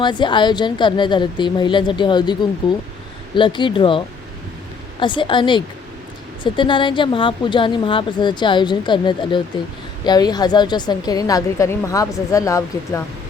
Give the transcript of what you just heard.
आयोजन करण्यात आले होते. महिलांसाठी हळदी कुंकू, लकी ड्रॉ असे अनेक सत्यनारायणच्या महापूजा आणि महाप्रसादाचे आयोजन करण्यात आले होते. यावेळी हजारोच्या संख्येने नागरिकांनी महाप्रसादाचा लाभ घेतला.